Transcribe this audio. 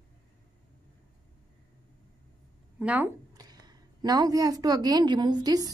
Now we have to again remove this